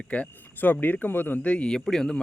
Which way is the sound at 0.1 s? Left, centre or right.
Left.